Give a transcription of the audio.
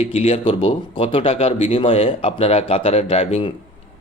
Clear করব কত টাকার বিনিময়ে আপনারা কাতারের ড্রাইভিং।